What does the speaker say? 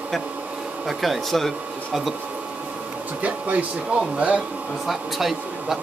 Okay, so to get BASIC on there was that tape, that